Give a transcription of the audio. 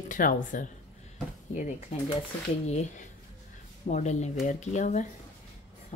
Trouser ये देख लें, जैसे कि ये मॉडल ने वेयर किया हुआ है।